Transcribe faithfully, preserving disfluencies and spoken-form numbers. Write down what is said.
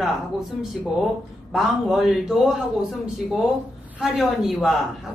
하고 숨쉬고 망월도 하고 숨쉬고 하려니와.